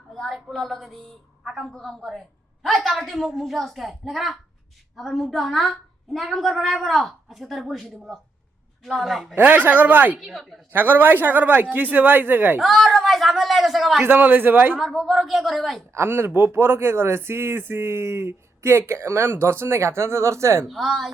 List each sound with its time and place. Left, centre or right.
0.1 s a sound: centre
0.3 s a woman's voice: centre
9.4 s speech: right
10.2 s a woman's voice: centre
10.7 s speech: right
12.5 s a woman's voice: centre
14.0 s speech: right
14.8 s a woman's voice: centre
16.0 s speech: right
20.7 s a woman's voice: centre